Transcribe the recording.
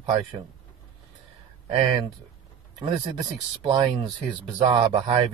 Patient. And I mean, this explains his bizarre behaviour.